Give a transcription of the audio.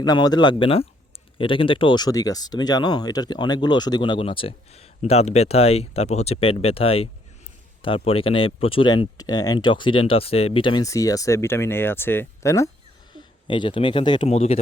নাম আমাদের লাগবে না। এটা কিন্তু একটা ঔষধি গাছ, তুমি জানো এটার অনেকগুলো ঔষধি গুণাগুণ আছে। দাঁত ব্যথায়, তারপর হচ্ছে পেট ব্যথায়, তারপর এখানে প্রচুর অ্যান্টিঅক্সিডেন্ট আছে, ভিটামিন সি আছে, ভিটামিন এ আছে, তাই না? এই যে তুমি এখান থেকে একটু মধু খেতে।